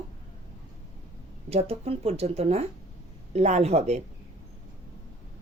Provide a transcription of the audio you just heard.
যতক্ষণ পর্যন্ত না লাল হবে।